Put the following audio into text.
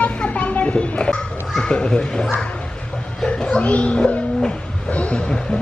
Like a ballerina.